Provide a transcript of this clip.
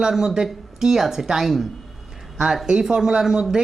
মধ্যে টি আছে, টাইম, আর এই ফর্মুলার মধ্যে।